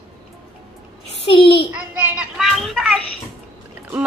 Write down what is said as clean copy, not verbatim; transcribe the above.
Silly.